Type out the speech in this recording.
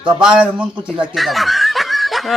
তো বাহের মন কুচি লাগিয়ে যাবো।